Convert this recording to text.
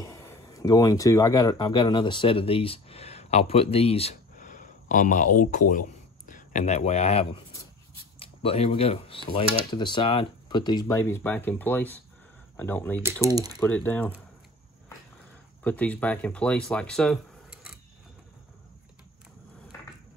I've got another set of these. I'll put these on my old coil, and that way I have them. But here we go. So lay that to the side, put these babies back in place. I don't need the tool, put it down. Put these back in place like so.